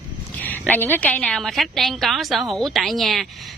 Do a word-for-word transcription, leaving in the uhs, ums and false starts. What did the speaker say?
Là những cái cây nào mà khách đang có sở hữu tại nhà.